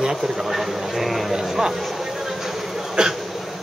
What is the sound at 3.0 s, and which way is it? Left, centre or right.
Speech, centre.